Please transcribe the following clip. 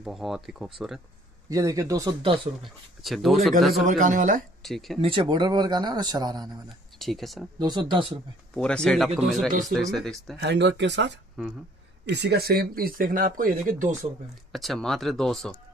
बहुत ही खूबसूरत। ये देखिए 210 रुपए। अच्छा, 210 रुपए आने वाला है। ठीक है। नीचे बॉर्डर वर्क आना है और शरारा आने वाला है। ठीक है सर। 210 रुपए। पूरा सेट आपको मिल रहा है इस तरह से देखते हैं हैंडवर्क के साथ। इसी का सेम पीस देखना आपको, ये देखिए 200 रुपए में। अच्छा, मात्र 200।